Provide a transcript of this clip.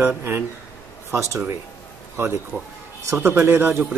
And faster way. آہ دیکھو، سب توں پہلے ایہدا جو